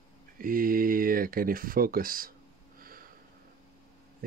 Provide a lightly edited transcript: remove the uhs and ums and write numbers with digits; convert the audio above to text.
Yeah, can you focus?